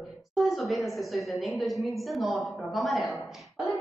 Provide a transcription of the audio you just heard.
Estou resolvendo as questões do Enem 2019, prova amarela. Olha.